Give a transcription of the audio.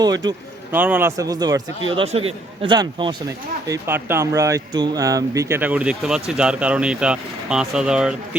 একটু নর্মাল আছে, বুঝতে পারছি। প্রিয় দর্শক যান, সমস্যা নেই। এই পাটটা আমরা একটু বি ক্যাটাগরি দেখতে পাচ্ছি, যার কারণে এটা 5000।